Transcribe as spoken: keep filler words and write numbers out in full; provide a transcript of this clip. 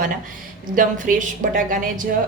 એકદમ ફ્રેશ બટાકાને જ.